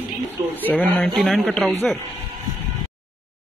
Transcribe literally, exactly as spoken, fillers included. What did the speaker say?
Seven ninety nine का trouser.